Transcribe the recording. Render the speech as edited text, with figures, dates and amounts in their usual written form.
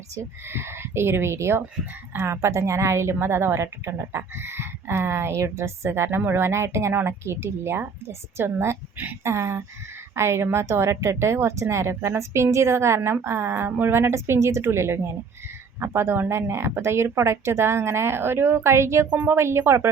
ഈ ഒരു വീഡിയോ. അപ്പോൾ അതാ ഞാൻ അഴിലുമ്പോൾ അത് ഓരട്ടിട്ടുണ്ട് കേട്ടോ ഈ ഒരു ഡ്രസ്സ്. കാരണം മുഴുവനായിട്ട് ഞാൻ ഉണക്കിയിട്ടില്ല, ജസ്റ്റ് ഒന്ന് അയലുമ്പോൾ തോരട്ടിട്ട് കുറച്ച് നേരം, കാരണം സ്പിൻ ചെയ്തത് കാരണം മുഴുവനായിട്ട് സ്പിൻ ചെയ്തിട്ടില്ലല്ലോ ഞാൻ. അപ്പോൾ അതുകൊണ്ട് തന്നെ. അപ്പോൾ ഈ ഒരു പ്രൊഡക്റ്റ് ഇതാ അങ്ങനെ ഒരു കഴുകി വെക്കുമ്പോൾ വലിയ കുഴപ്പമില്ല.